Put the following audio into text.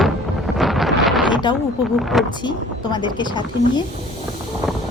এটাও উপভোগ করছি তোমাদেরকে সাথে নিয়ে।